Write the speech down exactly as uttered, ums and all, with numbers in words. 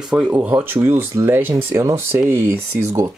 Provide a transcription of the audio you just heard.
Foi o Hot Wheels Legends, eu não sei se esgotou.